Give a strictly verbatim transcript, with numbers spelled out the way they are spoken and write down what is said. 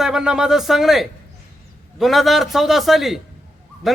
साहेबांना माझं सांगणं आहे, दोन हजार चौदा साली.